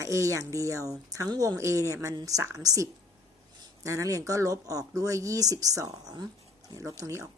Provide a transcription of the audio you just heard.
A อย่างเดียว ทั้งวง A เนี่ยมัน 30นะนักเรียนก็ลบออกด้วย 22เนี่ยลบตรงนี้ออก